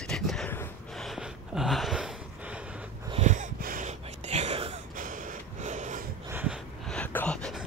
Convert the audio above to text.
Accident. Right there. A cop.